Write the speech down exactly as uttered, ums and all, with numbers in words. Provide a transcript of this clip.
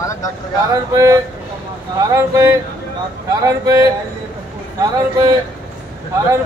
अठारह रुपये, अठारह रुपये, अठारह रुपये, अठारह रुपये, अठारह।